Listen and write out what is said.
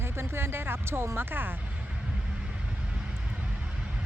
ให้เพื่อนๆได้รับชมอะค่ะ